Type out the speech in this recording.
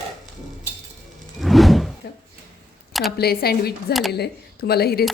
आपलं हे सँडविच झालेलं आहे. तुम्हाला ही रेसिपी.